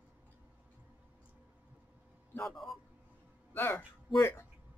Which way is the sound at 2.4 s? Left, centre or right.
Centre.